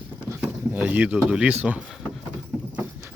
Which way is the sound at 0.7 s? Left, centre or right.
Centre.